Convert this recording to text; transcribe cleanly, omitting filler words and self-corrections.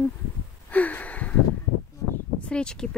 С речки.